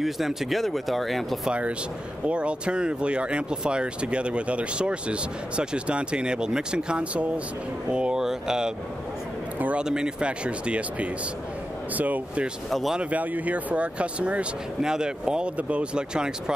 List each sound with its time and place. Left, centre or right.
0.0 s speech: centre
2.2 s speech: centre
9.6 s a man's voice: right
9.8 s speech: centre
12.7 s speech: centre
13.1 s speech: right